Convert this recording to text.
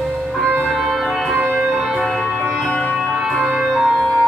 (no speech)